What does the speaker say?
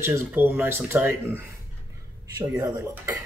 And pull them nice and tight and show you how they look.